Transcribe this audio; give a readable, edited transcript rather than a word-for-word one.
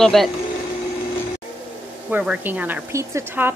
Little bit. We're working on our pizza top.